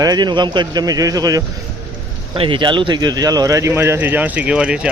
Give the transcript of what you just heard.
હરાજીનું કામકાજ તમે જોઈ શકો છો, અહીંથી ચાલુ થઈ ગયું છે. ચાલો હરાજીમાં જશે, જાણશી કેવા રહે છે.